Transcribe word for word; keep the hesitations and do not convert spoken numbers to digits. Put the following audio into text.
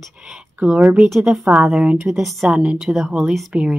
Glory be to the Father, and to the Son, and to the Holy Spirit.